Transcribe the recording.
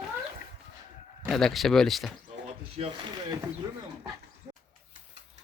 Evet arkadaşlar böyle işte. Ya ateşi yaksın, ben et götüremiyor muyum?